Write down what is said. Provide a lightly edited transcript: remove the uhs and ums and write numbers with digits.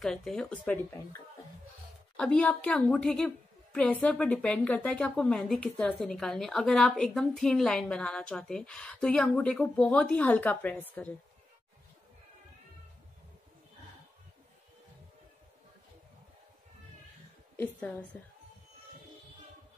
करते हैं उस पर डिपेंड करता है। अभी आपके अंगूठे के प्रेशर पर डिपेंड करता है कि आपको मेहंदी किस तरह से निकालनी है। अगर आप एकदम थिन लाइन बनाना चाहते हैं तो ये अंगूठे को बहुत ही हल्का प्रेस करें। इस तरह से।